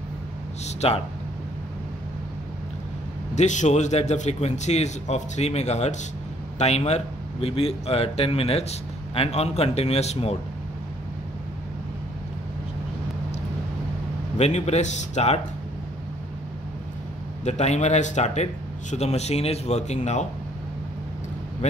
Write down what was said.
Start. This shows that the frequency is of 3 megahertz, timer will be 10 minutes and on continuous mode. When you press start, the timer has started, so the machine is working now. When